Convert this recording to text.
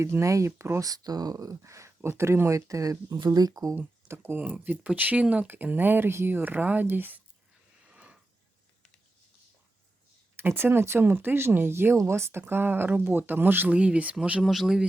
Від неї просто отримуєте велику таку відпочинок, енергію, радість. І це на цьому тижні є у вас така робота, можливість, може, можливість.